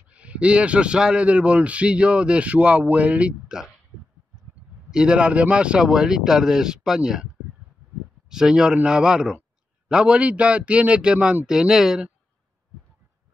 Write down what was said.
Y eso sale del bolsillo de su abuelita y de las demás abuelitas de España. Señor Navarro, la abuelita tiene que mantener.